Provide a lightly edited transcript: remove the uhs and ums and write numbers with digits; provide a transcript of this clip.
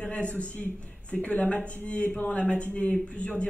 Aussi, c'est que pendant la matinée, plusieurs